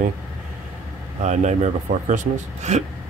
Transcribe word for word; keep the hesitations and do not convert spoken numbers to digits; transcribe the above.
Uh, Nightmare Before Christmas.